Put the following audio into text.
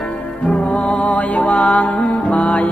คอยหวังไป